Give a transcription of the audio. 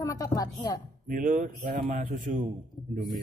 Sama coklat enggak? Milo sama susu Indomie.